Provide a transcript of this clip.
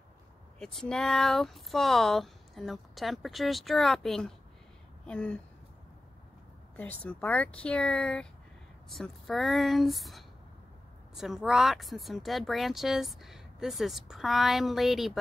It's now fall and the temperature's dropping, and there's some bark here, some ferns, some rocks, and some dead branches. This is prime ladybug.